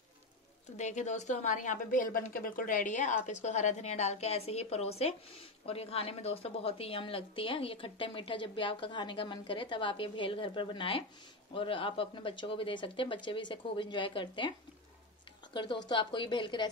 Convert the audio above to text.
तो देखिए दोस्तों, हमारे यहाँ पे भेल बन के बिल्कुल रेडी है। आप इसको हरा धनिया डाल के ऐसे ही परोसे और ये खाने में दोस्तों बहुत ही यम लगती है। ये खट्टे मीठा जब भी आपका खाने का मन करे तब आप ये भेल घर पर बनाएं और आप अपने बच्चों को भी दे सकते हैं, बच्चे भी इसे खूब इंजॉय करते हैं। अगर दोस्तों आपको ये भेल की